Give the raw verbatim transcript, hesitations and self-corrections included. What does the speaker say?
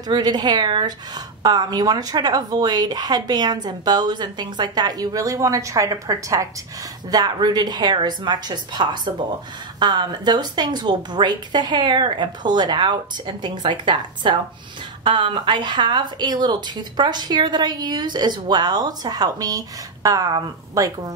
Rooted hairs. Um, you wanna try to avoid headbands and bows and things like that. You really wanna try to protect that rooted hair as much as possible. Um, those things will break the hair and pull it out and things like that. So um, I have a little toothbrush here that I use as well to help me um, like